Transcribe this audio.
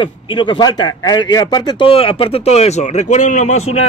Y lo que falta, y aparte todo eso, recuerden nomás una.